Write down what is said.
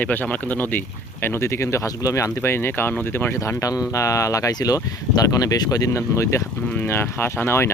এই পাশে আমার কিন্তু নদী, এই নদীতে কিন্তু হাঁসগুলো আমি আনতে পারিনি, কারণ নদীতে মানুষের ধান টান লাগাইছিল, যার কারণে বেশ কয়েকদিন নদীতে হাঁস আনা হয় না।